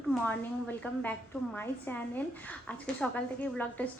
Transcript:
Morning, welcome back to my channel. আজকে সকাল থেকে ব্লগটা।